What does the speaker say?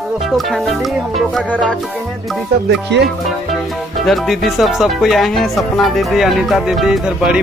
दोस्तों फाइनली हम लोग का घर आ चुके हैं। दीदी सब देखिए इधर, दीदी सब सब कोई आए हैं, सपना दीदी, अनीता दीदी, इधर बड़ी।